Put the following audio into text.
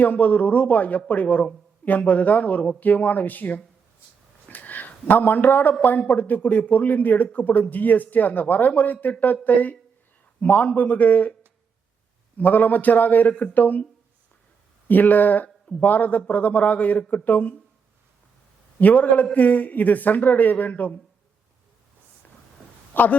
50 ரூபாய் எப்படி வரும் என்பதுதான் ஒரு முக்கியமான விஷயம். நாம் அன்றாட பயன்படுத்தக்கூடிய பொருளிலிருந்து எடுக்கப்படும் ஜிஎஸ்டி அந்த வரைமுறை திட்டத்தை மாண்புமிகு முதலமைச்சராக இருக்கட்டும், இல்லை பாரத பிரதமராக இருக்கட்டும், இவர்களுக்கு இது சென்றடைய வேண்டும். அது.